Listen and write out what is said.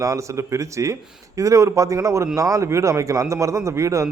4 send பிரித்து இதில் ஒரு பார்த்தீங்கன்னா ஒரு 4 வீடு அமைக்கலாம். அந்த மாதிரி தான் இந்த வீடு.